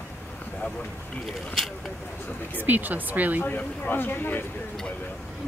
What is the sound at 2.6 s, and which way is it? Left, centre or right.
Speech, right.